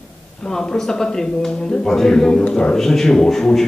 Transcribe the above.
А, просто по требованию, да? По требованию, да. Из-за чего? Что очень